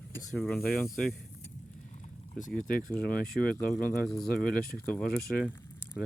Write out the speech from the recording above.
Wszystkich oglądających, wszystkich tych, którzy mają siłę to oglądać, za zdrowie leśnych towarzyszy.